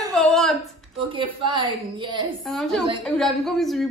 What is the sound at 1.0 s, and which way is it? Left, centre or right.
Speech, centre.